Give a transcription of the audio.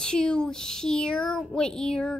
To hear what you're